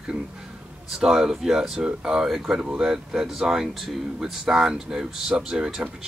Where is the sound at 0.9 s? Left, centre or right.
Centre.